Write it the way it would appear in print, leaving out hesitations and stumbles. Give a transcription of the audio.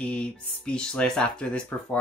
Speechless after this performance.